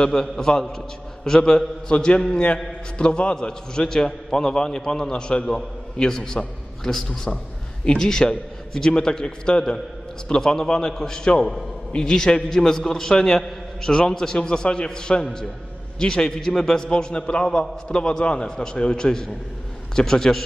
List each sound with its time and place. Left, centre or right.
0.0 s a man's voice: centre